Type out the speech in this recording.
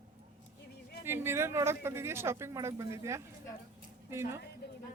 ನೀನು ಮಿರರ್ ನೋಡಕ್ ಬಂದಿದ್ಯಾ, ಶಾಪಿಂಗ್ ಮಾಡಕ್ ಬಂದಿದ್ಯಾ ನೀನು?